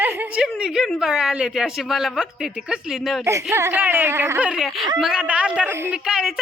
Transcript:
चिमणी घेऊन बघा आले ते अशी मला बघते ती कसली नवरी आहे. काळे आहे का गोरी आहे? मग आता अंधारात मी काळे.